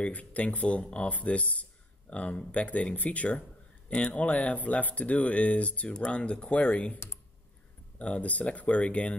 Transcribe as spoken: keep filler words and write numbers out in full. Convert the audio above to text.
Thankful of this um, backdating feature. And all I have left to do is to run the query, uh, the select query again.